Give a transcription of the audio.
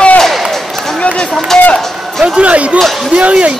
정여진 3번. 현준아 2번 2대 0이야.